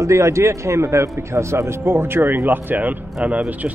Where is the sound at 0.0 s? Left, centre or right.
Right.